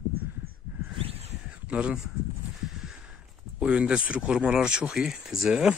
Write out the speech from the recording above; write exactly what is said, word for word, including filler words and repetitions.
Bunların o yönde sürü korumaları çok iyi. Kızım.